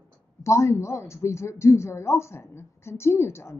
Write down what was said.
By and large, we do very often continue to